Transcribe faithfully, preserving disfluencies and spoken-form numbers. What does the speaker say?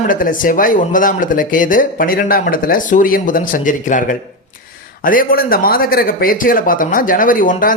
இடத்துல செவ்வாய், ஒன்பதாம் இடத்துல கேது, பன்னிரெண்டாம் இடத்துல சூரியன் புதன் சஞ்சரிக்கிறார்கள். அதே போல இந்த மாத கிரக பயிற்சிகளை பார்த்தோம்னா ஜனவரி ஒன்றாம்.